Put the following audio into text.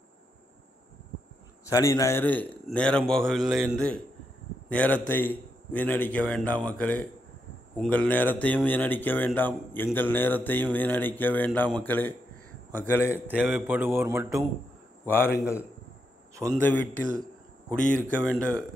சனி ஞாயிறு நேரம் போகவில்லை என்று நேரத்தை வீணடிக்க வேண்டாம் மக்களே. உங்கள் நேரத்தையும் வீணடிக்க வேண்டாம், எங்கள் நேரத்தையும் வீணடிக்க வேண்டாம் மக்களே. மக்களே, தேவைப்படுவோர் மட்டும் வாருங்கள். சொந்த வீட்டில் குடியிருக்க வேண்ட.